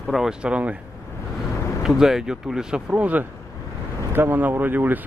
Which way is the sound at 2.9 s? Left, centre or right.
Right.